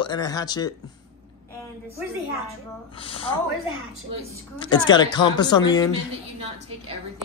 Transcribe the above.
And a hatchet. And where's the hatchet? Oh, where's the hatchet? It's got a compass on the end. That you not take everything.